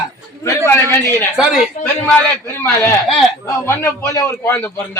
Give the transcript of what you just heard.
பெருமாளை வேண்டிக்கிறேன். சரி. பெருமாளே பெருமாளே, ஒன்ன போல ஒரு குழந்தை பிறந்தா.